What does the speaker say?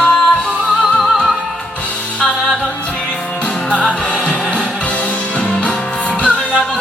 안 하던 짓을 하네. 눈물 나고.